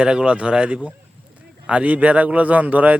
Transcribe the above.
বেড়াগুলো ধরায় দিব। আর এই বেড়াগুলো যখন ধরায়।